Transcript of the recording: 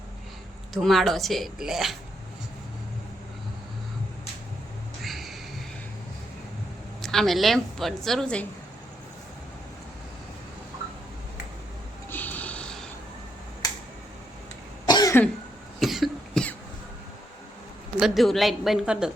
ધુમાડો છે એટલે. આમે લેમ્પ પણ જરૂર છે. બધું લાઈટ બંધ કરી દો.